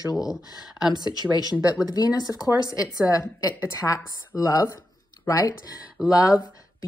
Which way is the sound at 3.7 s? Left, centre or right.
Left.